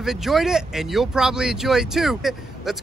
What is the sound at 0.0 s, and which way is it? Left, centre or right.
Speech, centre.